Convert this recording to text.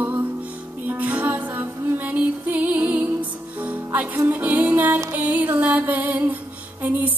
Because of many things, I come in at 8:11, and he